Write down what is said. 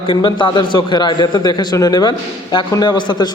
কিনবেন তাদের চোখের আইডিয়াতে দেখে শুনে নেবেন। এখন এই অবস্থাতে।